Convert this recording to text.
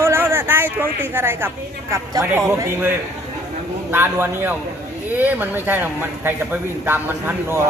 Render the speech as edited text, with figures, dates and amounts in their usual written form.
แล้วได้ท้วงติงอะไรกับเจ้าของ ไม่ได้ท้วง ไหม ติงเลย ตาดวนนี่เอ๊ะมันไม่ใช่นะมันใครจะไปวิ่งตามมันทันเนอะ